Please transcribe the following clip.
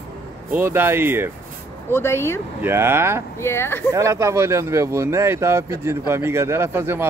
Odair. Odair? Yeah? Yeah. Ela tava olhando meu boné e tava pedindo pra amiga dela fazer uma